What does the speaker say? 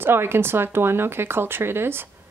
Oh, I can select one. Okay, culture it is.